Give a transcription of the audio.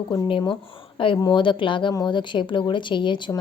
కొన్నేమో మోదక్ లాగా మోదక్ షేప్లో కూడా చేయొచ్చు.